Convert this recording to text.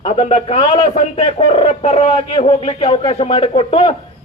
ಅದನ್ನ ಕಾಳಸಂತೆಕೋರರ ಪರವಾಗಿ ಹೋಗ್ಲಿಕ್ಕೆ ಅವಕಾಶ ಮಾಡಿಕೊಟ್ಟು.